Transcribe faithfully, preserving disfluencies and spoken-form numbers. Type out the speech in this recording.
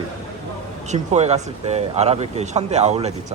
김포에 갔을 때 아라뱃길 현대 아울렛 있잖아.